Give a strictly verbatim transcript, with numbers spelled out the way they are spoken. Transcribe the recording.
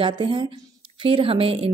जाते हैं। फिर हमें इन।